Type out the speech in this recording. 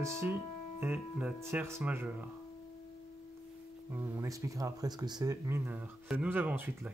Ceci est la tierce majeure. On expliquera après ce que c'est mineur. Nous avons ensuite la